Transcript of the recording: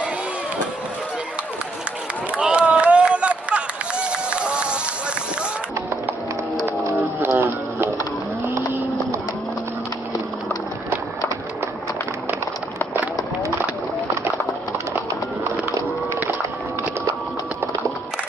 Oh la vache!